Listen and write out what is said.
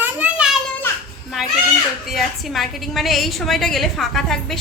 Marketing করতে যাচ্ছি। Marketing মানে এই সময়টা গেলে ফাঁকা থাকবে।